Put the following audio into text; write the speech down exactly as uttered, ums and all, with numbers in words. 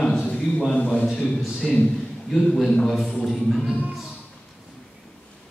If you won by two percent, you'd win by forty minutes.